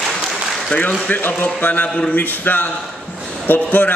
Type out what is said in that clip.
Stojący obok pana burmistrza podpora.